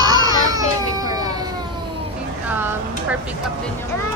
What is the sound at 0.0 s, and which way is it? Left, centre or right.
Baby cry, centre.